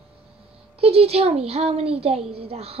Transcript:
Could you tell me how many days is